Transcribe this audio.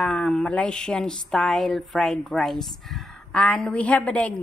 Malaysian style fried rice. And we have the